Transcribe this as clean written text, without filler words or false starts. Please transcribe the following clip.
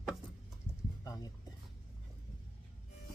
Pangit.